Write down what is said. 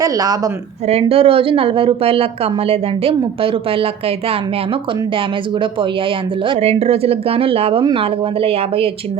లాభం. రెండో రోజు 40 రూపాయల లెక్క అమ్మలేదండి, 30 రూపాయల లెక్క అయితే అమ్మాము. కొన్ని డ్యామేజ్ కూడా పోయాయి అందులో. 2 రోజులకు గాను లాభం 450 వచ్చింది.